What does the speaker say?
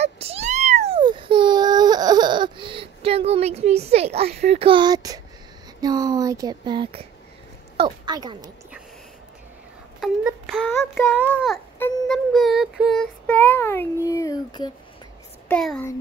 Jungle makes me sick. I forgot. No, I get back. Oh, I got an idea. I'm the power god, and I'm gonna put a spell on you. Spell on.